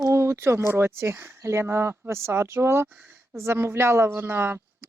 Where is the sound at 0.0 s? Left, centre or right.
Right.